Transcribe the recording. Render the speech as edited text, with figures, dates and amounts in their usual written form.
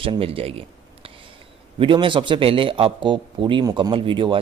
मिल जाएगी। वीडियो में सबसे पहले आपको पूरी मुकम्मल वीडियो।